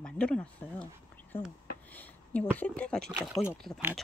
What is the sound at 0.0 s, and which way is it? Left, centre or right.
Speech, centre.